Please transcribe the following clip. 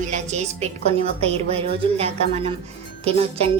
ఇలా చేసి పెట్టుకొని ఒక 20 రోజుల దాకా మనం తినొచ్చండి.